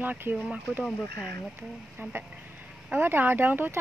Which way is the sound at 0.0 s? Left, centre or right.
Right.